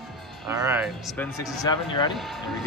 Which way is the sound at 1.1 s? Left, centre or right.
Centre.